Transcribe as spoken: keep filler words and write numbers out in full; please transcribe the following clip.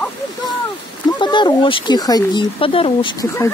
Ну, по дорожке ходи, по дорожке ходи.